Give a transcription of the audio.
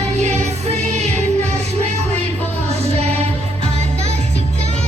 Єси наш милий Боже. А дощик.